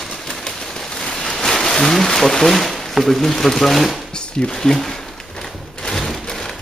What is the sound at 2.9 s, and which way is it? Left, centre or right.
Speech, centre.